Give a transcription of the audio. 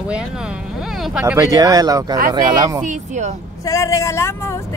Bueno, para que pues llévela, Oscar, la regalamos. Ejercicio. Se la regalamos a usted.